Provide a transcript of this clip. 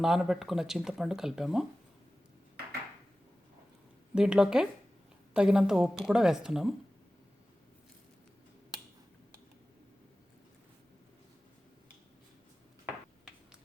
నానబెట్టుకున్న చింతపండు కలిపాము. దీంట్లోకే తగినంత ఉప్పు కూడా వేస్తున్నాము.